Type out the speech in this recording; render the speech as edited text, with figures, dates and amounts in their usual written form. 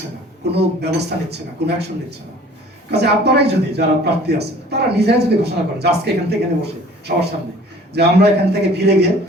না, কোনো ব্যবস্থা নিচ্ছে না, কোনো অ্যাকশন নিচ্ছে না। কাজে আপনারাই যদি যারা প্রার্থী আছেন তারা নিজেরাই যদি ঘোষণা করেন যে আজকে এখান থেকে এখানে বসে সবার সামনে যে আমরা এখান থেকে ফিরে গিয়ে।